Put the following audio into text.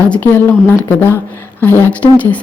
రాజకీయాల్లో ఉన్నారు కదా, ఆ యాక్సిడెంట్ చేసిన.